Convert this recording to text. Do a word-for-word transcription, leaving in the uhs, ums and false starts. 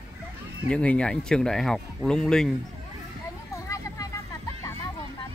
Những hình ảnh trường đại học lung linh.